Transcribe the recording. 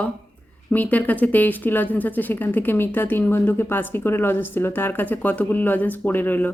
মিতার কাছে 23টি লজেন্স আছে, সেখান থেকে মিতা তিন বন্ধুকে 5টি করে লজেন্স দিল, তার কাছে কতগুলি লজেন্স পড়ে রইল?